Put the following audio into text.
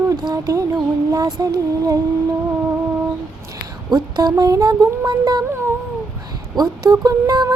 దాటేను ఉల్లాస లీలల్లో. ఉత్తమైన గుమ్మందము ఒత్తుకున్న.